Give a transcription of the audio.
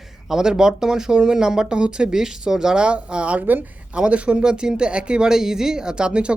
আমাদের বর্তমান শোরুমের নাম্বারটা হচ্ছে 20। সো যারা আসবেন আমাদের শোরুমটা চিনতে একেবারে ইজি, চাঁদনি চক।